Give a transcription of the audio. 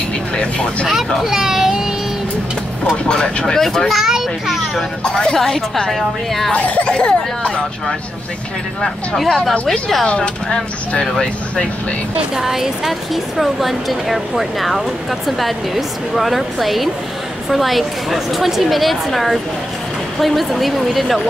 Clear for takeoff. Portable electronic devices may be used during the flight. Fly time, yeah. Larger items including laptops You have a window. And stowed away safely. Hey guys, at Heathrow London Airport now. Got some bad news. We were on our plane for like 20 minutes and our plane wasn't leaving. We didn't know